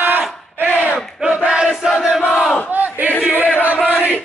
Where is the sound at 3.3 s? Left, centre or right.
Left.